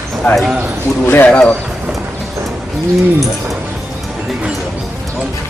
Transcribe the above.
ไอ้ผู้ดูแลเรา